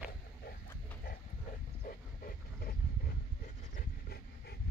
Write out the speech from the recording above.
(no speech)